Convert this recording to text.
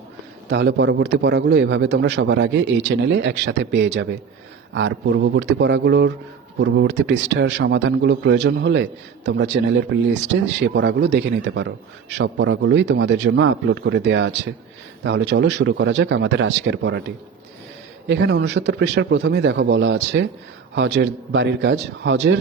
তাহলে পরবর্তী পড়াগুলো এভাবে তোমরা সবার আগে এই চ্যানেলে একসাথে পেয়ে যাবে। আর পূর্ববর্তী পড়াগুলোর পূর্ববর্তী পৃষ্ঠার সমাধানগুলো প্রয়োজন হলে তোমরা চ্যানেলের প্লেলিস্টে সে পড়াগুলো দেখে নিতে পারো। সব পড়াগুলোই তোমাদের জন্য আপলোড করে দেওয়া আছে। তাহলে চলো শুরু করা যাক আমাদের আজকের পড়াটি। এখানে 69 পৃষ্ঠার প্রথমেই দেখো বলা আছে হজের বাড়ির কাজ। হজের।